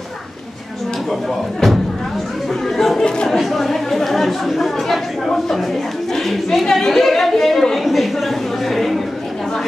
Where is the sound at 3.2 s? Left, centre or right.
Centre.